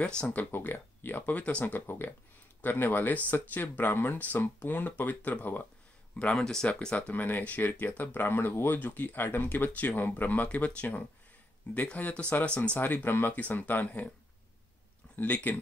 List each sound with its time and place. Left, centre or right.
0.0 s speech: centre
0.4 s speech: left
6.1 s speech: centre
7.2 s speech: left
15.1 s speech: left